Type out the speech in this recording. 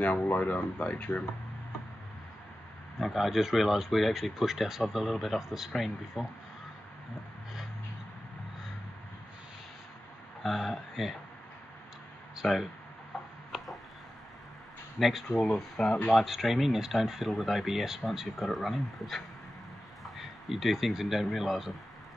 Now we'll load the atrium. Okay, I just realised we'd actually pushed ourselves a little bit off the screen before. Yeah. So, next rule of live streaming is don't fiddle with OBS once you've got it running, because you do things and don't realise them.